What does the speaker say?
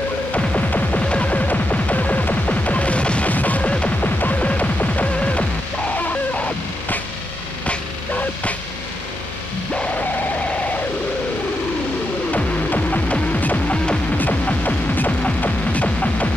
(no speech)